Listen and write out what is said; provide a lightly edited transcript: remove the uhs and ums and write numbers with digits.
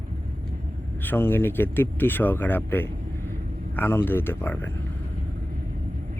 সঙ্গিনীকে তৃপ্তি সহকারে আপনি আনন্দ দিতে পারবেন।